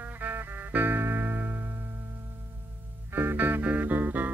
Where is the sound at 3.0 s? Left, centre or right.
Right.